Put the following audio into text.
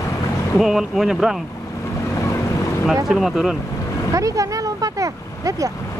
Mau nyebrang. Anak kecil mau turun. Tadi ikannya lompat ya? Lihat gak?